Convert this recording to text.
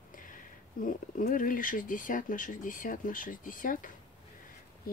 Ну, мы рыли 60 на 60 на 60.